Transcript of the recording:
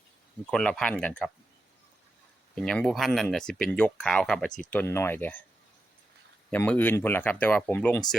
มันคนละพันธุ์กันครับ เป็นหยังบุพันธุ์นั่นน่ะสิเป็นยกขาวครับอาจสิต้นน้อยแต่ อย่างมื้ออื่นพุ่นล่ะครับ แต่ว่าผมลงเสื้อ